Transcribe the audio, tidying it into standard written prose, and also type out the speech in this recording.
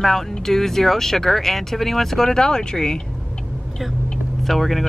Mountain Dew Zero Sugar, and Tiffany wants to go to Dollar Tree. Yeah. So we're gonna go.